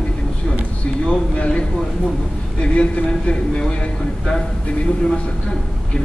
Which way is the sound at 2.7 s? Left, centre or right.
Left.